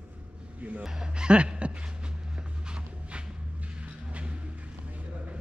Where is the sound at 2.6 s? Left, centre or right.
Right.